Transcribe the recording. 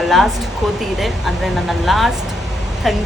Last ಕೋತಿ ಇದೆ, ಅಂದರೆ ನನ್ನ ಲಾಸ್ಟ್ ತಂಗಿ.